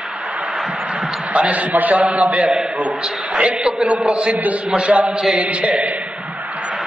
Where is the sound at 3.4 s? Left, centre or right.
Right.